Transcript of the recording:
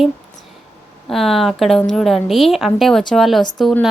అక్కడ ఉంది చూడండి. అంటే వచ్చే వాళ్ళు వస్తూ ఉన్నారు.